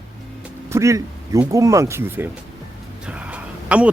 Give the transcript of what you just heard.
프릴 요것만 키우세요. 자, 아무것도.